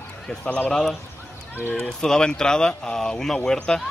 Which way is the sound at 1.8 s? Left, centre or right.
Centre.